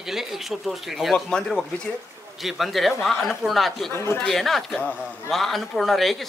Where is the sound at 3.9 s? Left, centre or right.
Left.